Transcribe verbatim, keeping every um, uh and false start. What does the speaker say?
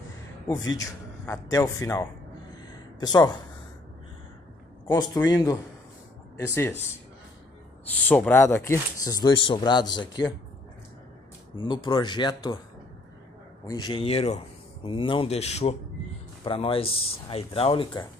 O vídeo até o final. Pessoal, construindo esses sobrado aqui, esses dois sobrados aqui, no projeto o engenheiro não deixou para nós a hidráulica.